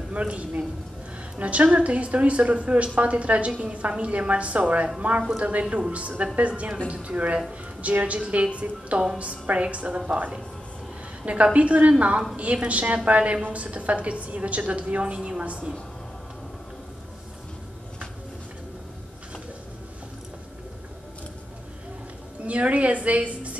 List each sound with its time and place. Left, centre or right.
0.1 s a man's voice: right
11.2 s a woman's voice: right
22.5 s a woman's voice: right